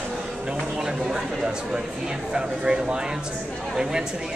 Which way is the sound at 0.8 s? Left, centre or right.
Centre.